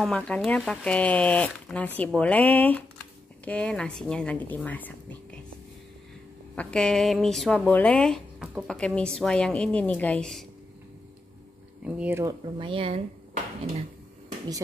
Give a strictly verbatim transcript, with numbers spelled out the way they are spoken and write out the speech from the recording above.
Mau makannya pakai nasi boleh. Oke, nasinya lagi dimasak nih guys. Pakai miswa boleh. Aku pakai miswa yang ini nih guys. Yang biru lumayan enak. Bisa.